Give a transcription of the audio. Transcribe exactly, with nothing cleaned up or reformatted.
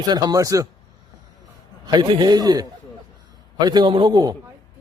한 말씀. 화이팅 해야지. 화이팅 한번 하고.